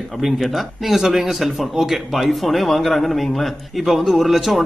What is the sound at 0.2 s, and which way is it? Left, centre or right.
Speech, centre.